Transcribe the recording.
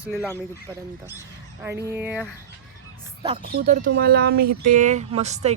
पोचलेलो आम्ही तिथपर्यंत. आणि दाखवू तर तुम्हाला मी इथे मस्त.